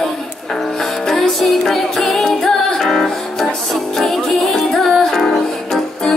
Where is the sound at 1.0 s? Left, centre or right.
Centre.